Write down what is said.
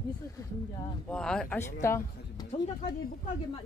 있었지 정자. 와, 아쉽다. 정자까지 못 가게.